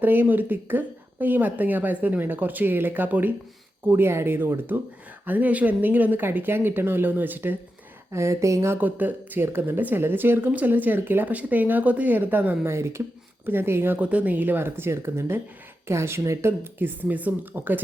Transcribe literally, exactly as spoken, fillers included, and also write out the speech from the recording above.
അത്രയും ഒരു തിക്ക് ഈ മത്തങ്ങ പായസത്തിന് വേണ്ട. കുറച്ച് ഏലക്കാപ്പൊടി കൂടി ആഡ് ചെയ്ത് കൊടുത്തു. അതിനുശേഷം എന്തെങ്കിലും ഒന്ന് കടിക്കാൻ കിട്ടണമല്ലോ എന്ന് വെച്ചിട്ട് തേങ്ങാക്കൊത്ത് ചേർക്കുന്നുണ്ട്. ചിലർ ചേർക്കും, ചിലർ ചേർക്കില്ല. പക്ഷേ തേങ്ങാക്കൊത്ത് ചേർത്താൽ നന്നായിരിക്കും. അപ്പോൾ ഞാൻ തേങ്ങാക്കൊത്ത് നെയ്യിൽ വറുത്ത് ചേർക്കുന്നുണ്ട്. കാഷ്യൂനട്ടും കിസ്മിസും ഒക്കെ.